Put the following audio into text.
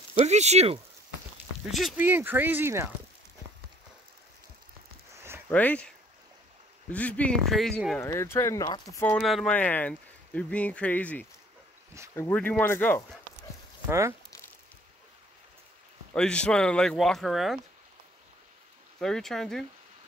Look at you. You're just being crazy now. Right? You're just being crazy now. You're trying to knock the phone out of my hand. You're being crazy. And where do you want to go? Huh? Oh, you just want to like walk around? Is that what you're trying to do?